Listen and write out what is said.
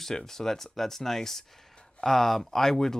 So that's nice. I would